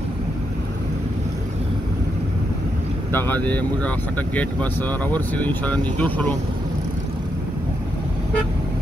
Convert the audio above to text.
دغه د موږ خټک ګیټ بس راورسېدو، انشاءالله نږدې شولو.